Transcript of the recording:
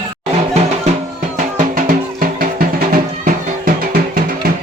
(no speech)